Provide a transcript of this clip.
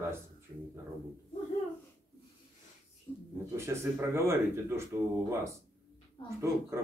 Что-нибудь на работу. Вот вы сейчас и проговариваете то, что у вас. Что